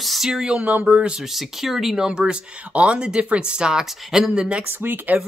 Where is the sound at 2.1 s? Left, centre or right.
Centre.